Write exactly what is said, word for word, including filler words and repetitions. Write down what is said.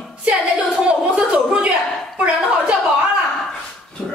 现在就从我公司走出去，不然的话我叫保安了。